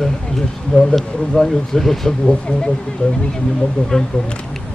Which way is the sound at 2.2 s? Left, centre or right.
Left.